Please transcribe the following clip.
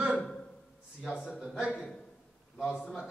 Siyasete nekin. Lazim e.